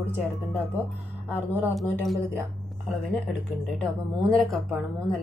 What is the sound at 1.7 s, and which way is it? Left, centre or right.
Speech, centre.